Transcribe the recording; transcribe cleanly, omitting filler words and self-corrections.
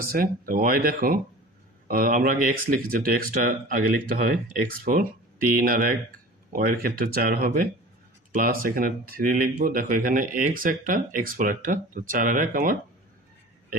আছে। তো ওয়াই দেখো, আমরা আগে এক্স লিখি, যেহেতু এক্সটা আগে লিখতে হয়। এক্স ফোর 3 আর 1, ওয়াইয়ের ক্ষেত্রে 4 হবে, প্লাস এখানে 3 লিখবো। দেখো, এখানে এক্স একটা, এক্স ফোর একটা, তো 4 আর 1 আমার।